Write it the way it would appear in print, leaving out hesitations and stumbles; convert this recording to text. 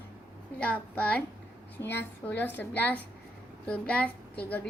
8, 9, 10, 11, 12, 13.